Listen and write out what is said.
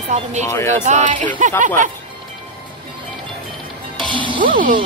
Saw the major go by. Too. Top left. Ooh.